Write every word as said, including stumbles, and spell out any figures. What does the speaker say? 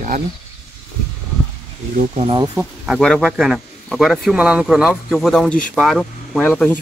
Virou o cronógrafo. Agora bacana. Agora filma lá no cronógrafo que eu vou dar um disparo com ela pra gente.